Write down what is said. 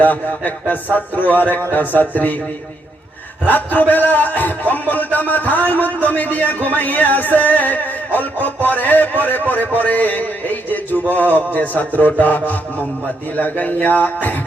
একটা ছাত্র আর একটা ছাত্রী রাত্রবেলা কম্বলটা মাথার মাধ্যমে দিয়ে ঘুমাইয়া আছে। অল্প পরে পরে পরে পরে এই যে যুবক, যে ছাত্রটা মোমবাতি লাগাইয়া।